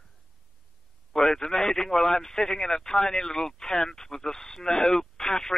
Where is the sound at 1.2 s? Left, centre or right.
Left.